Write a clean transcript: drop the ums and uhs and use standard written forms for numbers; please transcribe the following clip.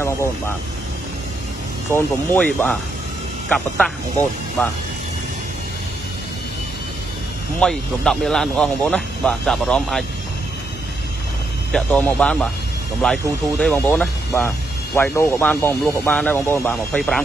បងប្អូនបាទ06បាទកាប់បតាបងប្អូនបាទថ្មីលំដាប់មេឡានទាំងអស់បងប្អូនណាបាទចាប់អារម្មណ៍អាចតាក់ទងមកបានបាទតម្លៃធូរធូរទេបងប្អូនណាបាទវាយដូក៏បានបងមលុះក៏បានដែរបងប្អូនបាទ25។